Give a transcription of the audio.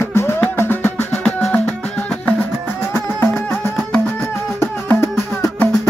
(no speech)